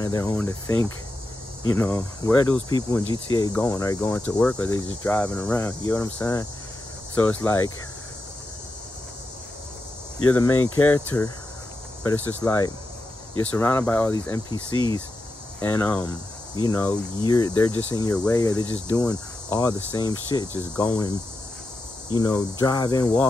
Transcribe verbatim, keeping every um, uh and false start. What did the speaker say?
Of their own to think, you know, where are those people in G T A going? Are they going to work or are they just driving around? You know what I'm saying? So it's like, you're the main character, but it's just like, you're surrounded by all these N P Cs and, um, you know, you're, they're just in your way, or they're just doing all the same shit, just going, you know, driving, walking.